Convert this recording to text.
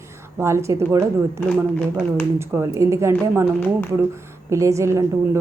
వాళ్ళ చేతి కూడా ఒత్తులు మనం దీపాలు వదిలించుకోవాలి. ఎందుకంటే మనము ఇప్పుడు విలేజ్లు అంటూ ఉండే.